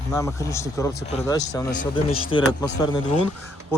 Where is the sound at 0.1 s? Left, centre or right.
Centre.